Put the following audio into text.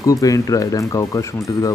ఎక్కువ పెయింట్ రాయడానికి అవకాశం ఉంటుంది.